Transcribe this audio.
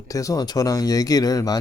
못해서 저랑 얘기를 많이.